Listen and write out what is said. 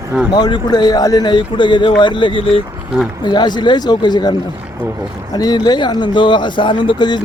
माऊली कुठे आहे? आले नाही, कुठे गेले, वारीला गेले, म्हणजे अशी लय चौकशी करणार. हो हो हो आणि लय आनंद, असा आनंद कधीच.